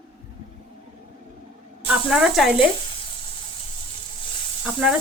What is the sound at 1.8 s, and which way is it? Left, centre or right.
Speech, centre.